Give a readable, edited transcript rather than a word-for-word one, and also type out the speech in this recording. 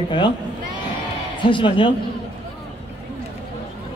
될까요? 잠시만요.